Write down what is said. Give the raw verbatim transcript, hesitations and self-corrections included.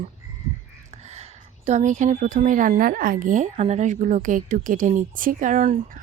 তো আমি এখানে প্রথমে রান্নার আগে আনারসগুলোকে একটু কেটে নিচ্ছি, কারণ।